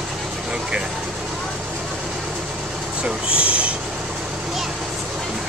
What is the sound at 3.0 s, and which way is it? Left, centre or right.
Train, right.